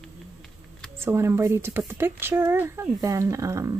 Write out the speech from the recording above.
So when I'm ready to put the picture, then